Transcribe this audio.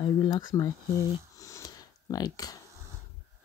I relax my hair, like.